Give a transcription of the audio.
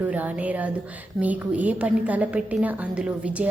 రానే రాదు. మీకు ఏ పని తలపెట్టినా అందులో విజయ.